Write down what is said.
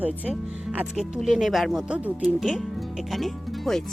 হয়েছে। আজকে তুলে নেবার মতো দু তিনটে এখানে হয়েছে।